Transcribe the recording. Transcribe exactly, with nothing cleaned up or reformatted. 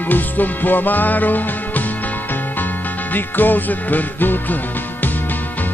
Gusto un po' amaro di cose perdute.